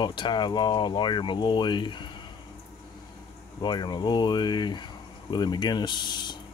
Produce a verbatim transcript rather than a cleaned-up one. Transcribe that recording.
Ty Law, Lawyer Milloy, Lawyer Milloy, Willie McGinest.